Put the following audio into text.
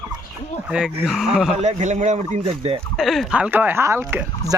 একদম। ঢেলে মোটামুটি তিন চার দে। হালকা ভাই, হালকা।